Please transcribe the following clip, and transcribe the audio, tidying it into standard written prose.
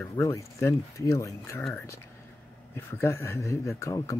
They're really thin feeling cards. They forgot, they're called.